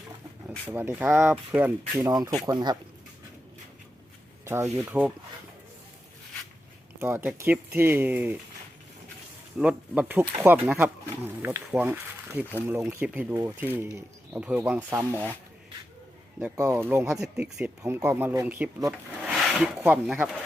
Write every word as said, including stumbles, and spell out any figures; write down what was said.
สวัสดีครับเพื่อนพี่น้องทุกคนครับ ชาว YouTube ต่อจากคลิปที่ รถบรรทุกคว่ำนะครับ รถพ่วงที่ผมลงคลิปให้ดูที่อำเภอวังสามหมอ แล้วก็ลงพลาสติกเสร็จผมก็มาลงคลิปรถ พลิกคว่ำนะครับ